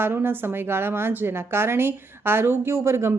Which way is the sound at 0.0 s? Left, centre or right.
Right.